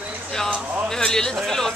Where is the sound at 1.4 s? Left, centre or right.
Centre.